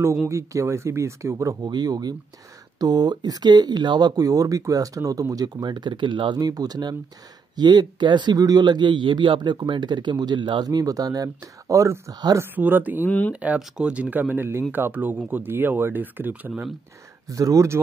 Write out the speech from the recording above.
लोगों की KYC भी इसके ऊपर हो गई होगी। तो इसके अलावा कोई और भी क्वेश्चन हो तो मुझे कमेंट करके लाजमी पूछना है। ये कैसी वीडियो लगी है ये भी आपने कमेंट करके मुझे लाजमी बताना है। और हर सूरत इन ऐप्स को जिनका मैंने लिंक आप लोगों को दिया हुआ है डिस्क्रिप्शन में, ज़रूर।